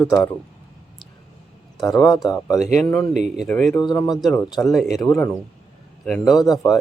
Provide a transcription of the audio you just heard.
తర్వాత 15 నుండి 20 రోజుల మధ్యలో చల్లే ఎరువులను రెండవ దఫా.